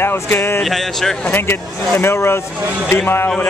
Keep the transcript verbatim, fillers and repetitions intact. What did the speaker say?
That was good. Yeah, yeah, sure. I think it, the Millrose B mile, whatever.